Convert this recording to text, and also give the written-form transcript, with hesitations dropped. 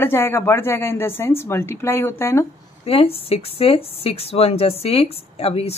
जाएगा, बढ़ जाएगा in the sense multiply होता है ना। 6 से 6 1 जा 6, अभी।